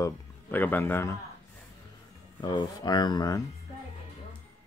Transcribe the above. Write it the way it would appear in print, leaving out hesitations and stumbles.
Like a bandana of Iron Man.